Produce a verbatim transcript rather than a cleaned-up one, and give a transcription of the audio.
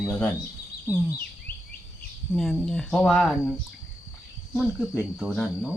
ว่าซั่น อืมแม่นอยู่ เพราะว่าอันมันคือเป็นตัวนั้นเนาะ